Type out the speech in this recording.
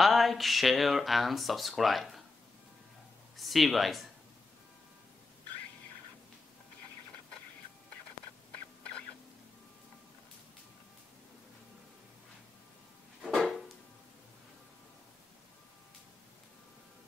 Like, share and subscribe. See you guys.